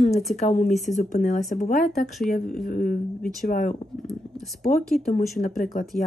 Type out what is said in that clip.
На цікавому місці зупинилася. Буває так, що я відчуваю спокій, тому що, наприклад, я